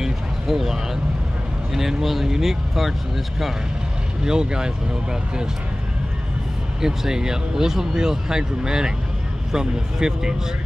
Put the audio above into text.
A whole lot. And then one of the unique parts of this car, the old guys will know about this, it's a Oldsmobile Hydromatic from the 50s.